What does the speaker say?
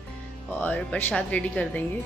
और प्रसाद रेडी कर देंगे।